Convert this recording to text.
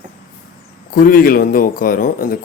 குருவிகள் வந்து உட்காரும். அந்த.